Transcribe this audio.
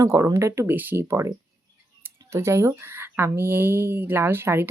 গরমটা একটু বেশিই পড়ে। তো যাই হোক, আমি এই লাল শাড়িটা।